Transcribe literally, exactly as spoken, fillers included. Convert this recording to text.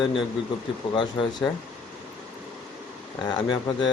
নিয়োগ বিজ্ঞপ্তি প্রকাশ হয়েছে। আমি আপনাদের।